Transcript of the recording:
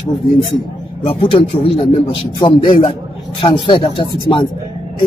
Of the ANC. We are put on provisional membership. From there, we are transferred after 6 months.